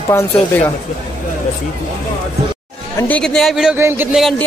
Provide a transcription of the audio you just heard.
500 रुपये का। आंटी कितने का वीडियो गेम कितने का आंटी?